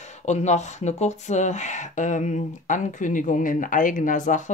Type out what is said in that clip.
Und noch eine kurze Ankündigung in eigener Sache.